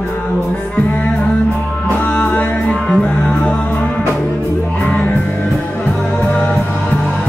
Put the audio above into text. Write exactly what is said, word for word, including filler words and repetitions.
I will stand my ground. And if I